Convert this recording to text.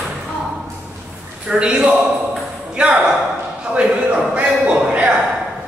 这是第一个。第二个，它为什么有点掰不过来啊？